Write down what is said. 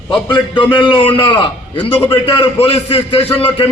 Public domain లో ఉండాలా? ఎందుకు పెట్టారు పోలీస్ స్టేషన్ లో?